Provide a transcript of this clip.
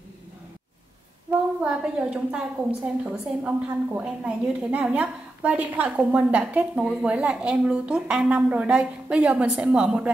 Vâng, và bây giờ chúng ta cùng xem thử xem âm thanh của em này như thế nào nhé. Và điện thoại của mình đã kết nối với lại em Bluetooth A5 rồi đây. Bây giờ mình sẽ mở một đoạn.